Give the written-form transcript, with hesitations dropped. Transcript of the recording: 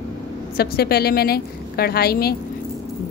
सबसे पहले मैंने कढ़ाई में।